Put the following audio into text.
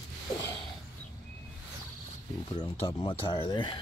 Put it on top of my tire there.